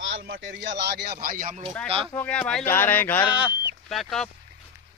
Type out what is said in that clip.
माल material आ गया भाई हम लोग का। हो गया भाई, जा रहे हैं घर। पैकअप।